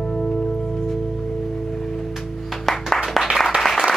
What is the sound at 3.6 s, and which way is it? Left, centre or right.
Applause, centre.